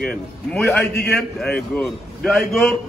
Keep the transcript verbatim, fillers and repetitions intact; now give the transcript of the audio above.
Muy ay jigéen. Di ay góor. Di ay góor.